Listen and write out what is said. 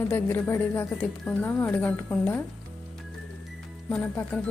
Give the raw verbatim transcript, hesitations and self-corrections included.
దగ్గర పడేదాకా తిప్పుకుందాం, అడుగంటకుండా. మనం పక్కన.